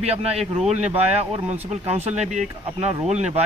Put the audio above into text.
भी अपना एक रोल निभाया और म्युनिसिपल काउंसिल ने भी एक अपना रोल निभाया।